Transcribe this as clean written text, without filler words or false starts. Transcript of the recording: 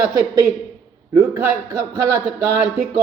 เสพติด หรือข้าราชการที่